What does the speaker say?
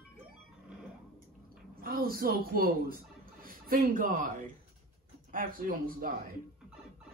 I was so close. Thank God. I actually almost died.